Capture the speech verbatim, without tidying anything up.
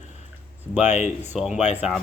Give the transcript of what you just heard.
บ่ายสองบ่ายสาม